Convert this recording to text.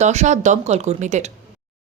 দশা দমকল কর্মীদের।